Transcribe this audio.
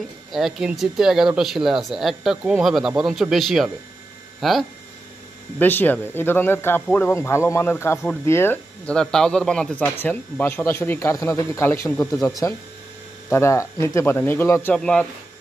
1 ইঞ্চিতে 11টা সেলাই আছে, একটা কম হবে না, বরঞ্চ বেশি হবে। হ্যাঁ, বেশি হবে। এই ধরনের কাপড় এবং ভালো মানের কাপড় দিয়ে যারা ট্রাউজার বানাতে চাচ্ছেন বা সরাসরি কারখানা থেকে কালেকশন করতে চাচ্ছেন তারা নিতে পারেন। এগুলো হচ্ছে আপনার।